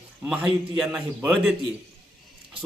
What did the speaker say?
महायुती यांना हे बळ देते.